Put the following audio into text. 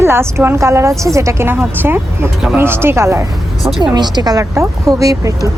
Last one colour আছে, যেটা কিনা হচ্ছে মিষ্টি কালার। ওকে, মিষ্টি কালারটাও খুবই প্রিটি।